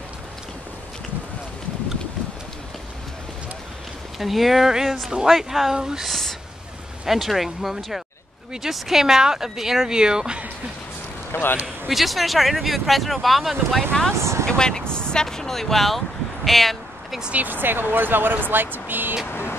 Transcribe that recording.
And here is the White House. Entering momentarily. We just came out of the interview. Come on. We just finished our interview with President Obama in the White House. It went exceptionally well, and I think Steve should say a couple words about what it was like to be